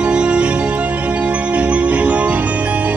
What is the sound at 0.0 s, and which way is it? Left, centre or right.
Music, centre.